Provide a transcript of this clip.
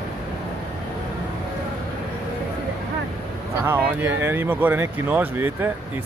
Aha, on ima gore neki nož, vidite, i